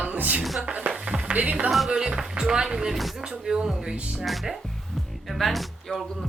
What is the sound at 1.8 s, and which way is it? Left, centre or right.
Speech, centre.